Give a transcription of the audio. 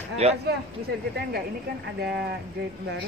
Azwa, bisa diceritain nggak? Ini kan ada grade baru.